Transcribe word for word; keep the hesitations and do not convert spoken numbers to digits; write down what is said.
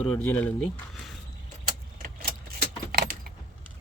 Original ఉంది.